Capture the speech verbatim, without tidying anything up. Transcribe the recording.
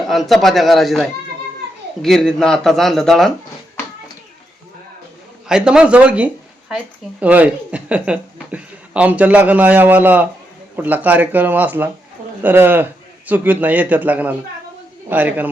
आणि चपात्या करायची नाही. गिरणीतनं आताच आणलं दळण. आहेत ना माणसं जवळ की? आहेत की. होय, आमच्या लग्ना यावाला कुठला कार्यक्रम असला तर अं, चुकवीत नाही, येतात लग्नाला कार्यक्रम.